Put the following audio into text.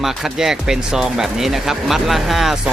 มาคัดแยกเป็นซองแบบนี้นะครับ มัดละ5ซอง